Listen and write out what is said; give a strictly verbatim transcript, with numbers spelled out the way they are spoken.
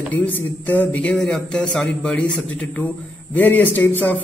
Deals with the behavior of the solid body subjected to various types of.